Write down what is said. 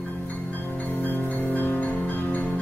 (no speech)